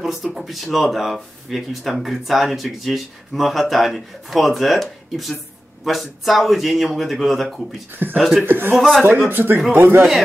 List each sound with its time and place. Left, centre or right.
0.0 s speech: centre
7.9 s speech: right
8.2 s speech: centre
8.5 s speech: right